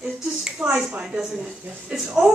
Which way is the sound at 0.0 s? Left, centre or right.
Centre.